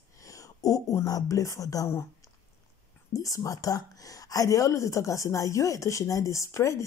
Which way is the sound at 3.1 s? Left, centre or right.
Left.